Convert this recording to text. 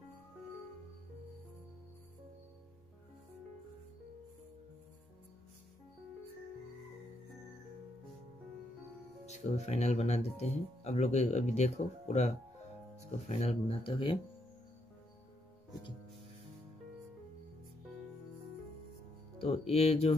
इसको भी फाइनल बना देते हैं। आप लोग अभी देखो पूरा इसको फाइनल बनाते हुए, ठीक है। तो ये जो।